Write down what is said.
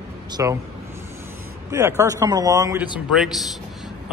So, but yeah, car's coming along. We did some brakes.